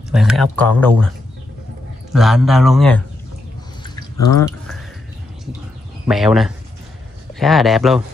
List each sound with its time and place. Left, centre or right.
0.1 s speech: centre
2.1 s speech: centre
3.8 s drip: centre
6.0 s speech: centre